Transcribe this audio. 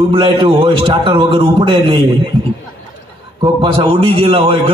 Tube light હોય, starter વગર ઉપડે નહીં. કોક પાછા ઉડી ગયેલા હોય.